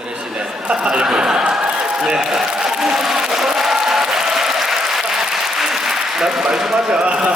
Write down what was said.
네. 말고. 네. 나도 말 좀 하자.